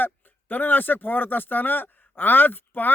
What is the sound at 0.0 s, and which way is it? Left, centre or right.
Speech, left.